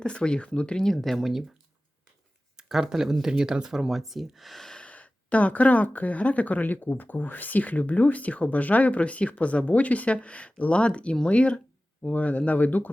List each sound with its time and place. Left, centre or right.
0.0 s speech: left
0.9 s speech: centre
2.6 s a sound: centre
2.9 s speech: centre
4.8 s speech: left